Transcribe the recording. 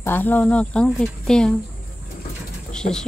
Bà lo nó cắn thì tiền. Sử.